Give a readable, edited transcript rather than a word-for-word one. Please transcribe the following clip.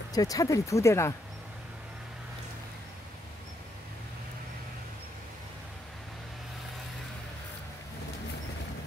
저 차들이 두 대나.